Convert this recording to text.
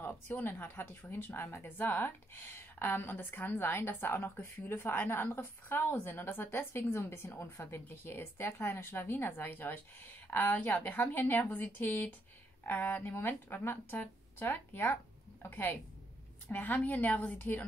Optionen hat, hatte ich vorhin schon einmal gesagt. Und es kann sein, dass da auch noch Gefühle für eine andere Frau sind und dass er deswegen so ein bisschen unverbindlich hier ist. Der kleine Schlawiner, sage ich euch. Ja, wir haben hier Nervosität. Ne, Moment, warte mal. Zack, zack, ja, okay. Wir haben hier Nervosität und